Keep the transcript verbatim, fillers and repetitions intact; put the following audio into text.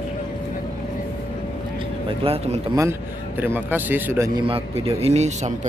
Baiklah teman-teman, terima kasih sudah nyimak video ini sampai.